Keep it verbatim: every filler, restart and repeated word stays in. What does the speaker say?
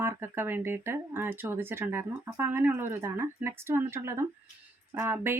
മാർക്കൊക്കെ വേണ്ടിയിട്ട് ചോദിച്ചിട്ടുണ്ടായിരുന്നു. അപ്പോൾ അങ്ങനെയുള്ളൊരു ഇതാണ്. നെക്സ്റ്റ് വന്നിട്ടുള്ളതും.